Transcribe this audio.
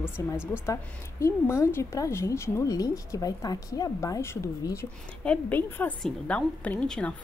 Você mais gostar e mande pra gente no link que vai estar aqui abaixo do vídeo. É bem facinho, dá um print na